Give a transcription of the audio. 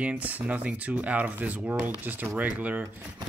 Nothing too out of this world, just a regular